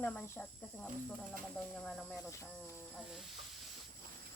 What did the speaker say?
Naman siya kasi nga gusto rin naman daw niya nga na meron siyang ano.